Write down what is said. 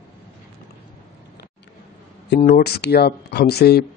इन notes की आप हमसे